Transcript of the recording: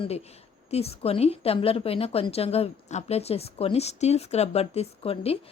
తీసుకొని టంబ్లర్ పైన కొంచెంగా అప్లై చేసుకొని స్టీల్ స్క్రబ్బర్ తీసుకోండి.